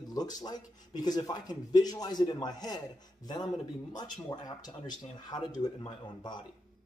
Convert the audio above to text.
Looks like, because if I can visualize it in my head, then I'm going to be much more apt to understand how to do it in my own body.